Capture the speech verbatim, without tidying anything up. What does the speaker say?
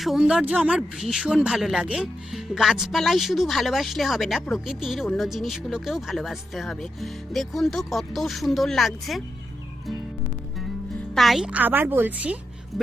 সৌন্দর্য আমার ভীষণ ভালো লাগে। গাছপালাই শুধু ভালোবাসলে হবে না, প্রকৃতির অন্য জিনিসগুলোকেও ভালোবাসতে হবে। দেখুন তো কত সুন্দর লাগছে। তাই আবার বলছি।